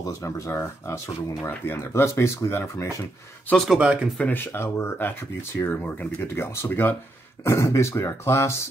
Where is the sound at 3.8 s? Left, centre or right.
Centre.